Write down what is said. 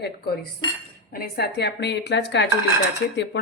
Add કરીશું અને સાથે આપણે એટલા જ કાજુ લીધા છે, તે પણ.